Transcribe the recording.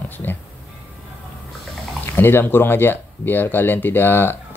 Maksudnya. Ini dalam kurung aja biar kalian tidak.